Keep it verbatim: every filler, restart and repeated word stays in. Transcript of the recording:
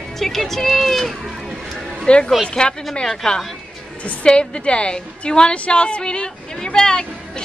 Trick or treat. There goes Captain America to save the day. Do you want a shell, sweetie? Give me your bag.